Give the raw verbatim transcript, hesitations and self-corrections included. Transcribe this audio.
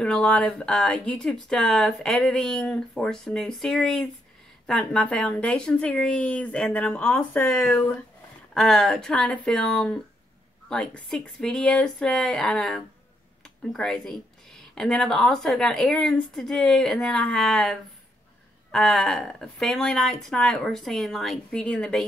Doing a lot of uh, YouTube stuff, editing for some new series, my foundation series, and then I'm also uh, trying to film like six videos today. I know, I'm crazy. And then I've also got errands to do, and then I have uh, family night tonight. We're seeing like Beauty and the Beast.